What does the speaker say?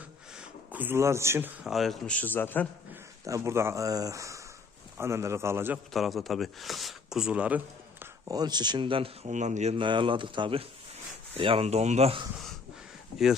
Kuzular için ayırtmışız zaten. Tabi burada anneleri kalacak. Bu tarafta tabi kuzuları. Onun için şimdiden onların yerini ayarladık tabi. Yarın doğumda yer.